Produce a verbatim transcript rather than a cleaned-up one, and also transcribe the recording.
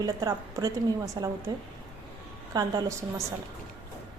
तर अप्रतिम मसाला होतोय, कांदा लसूण मसाला.